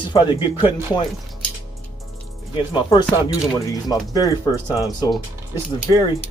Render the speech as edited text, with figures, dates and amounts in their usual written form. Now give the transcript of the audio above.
This is probably a good cutting point. Again, it's my first time using one of these, my very first time. So this is a very,